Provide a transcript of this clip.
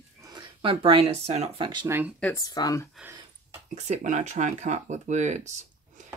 My brain is so not functioning. It's fun, except when I try and come up with words.